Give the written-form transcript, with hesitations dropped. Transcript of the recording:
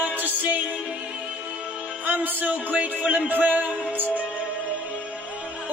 To sing. I'm so grateful and proud.